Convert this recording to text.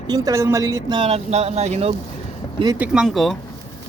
Yung talagang maliliit na hinog. Tinitikman ko.